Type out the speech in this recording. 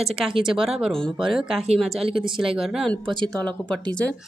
काखी चाहिँ बराबर हुनु पर्यो। काखीमा चाहिँ अलिकति सिलाइ गरेर अनि पछि तलको पट्टि चाहिँ।